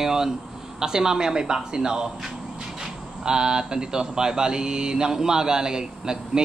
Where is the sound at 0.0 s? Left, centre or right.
Centre.